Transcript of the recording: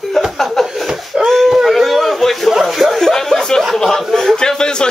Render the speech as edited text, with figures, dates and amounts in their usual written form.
I really want to wake him up. Can I please wake him up? Can I please wake